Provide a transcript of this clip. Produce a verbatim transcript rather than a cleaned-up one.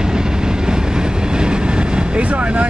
He's all right now.